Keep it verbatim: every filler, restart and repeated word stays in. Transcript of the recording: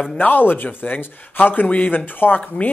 Knowledge of things, how can we even talk